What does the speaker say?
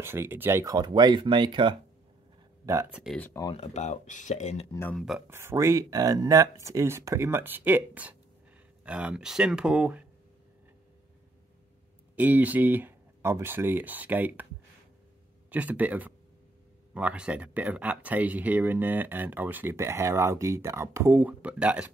Obviously a Jecod Wavemaker. That is on about setting number 3, and that is pretty much it. Simple, easy, obviously escape. Just a bit of, like I said, a bit of Aiptasia here and there, and obviously a bit of hair algae that I'll pull, but that is